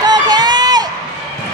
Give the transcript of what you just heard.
Go, Kate!